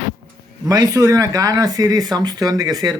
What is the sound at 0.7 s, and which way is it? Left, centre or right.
Speech, right.